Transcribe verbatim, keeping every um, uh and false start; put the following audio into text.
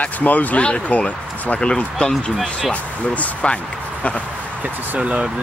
Max Mosley, they call it. It's like a little dungeon slap, a little spank. Gets it so low over the